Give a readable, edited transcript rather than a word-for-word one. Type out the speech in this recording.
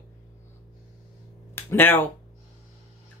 Now,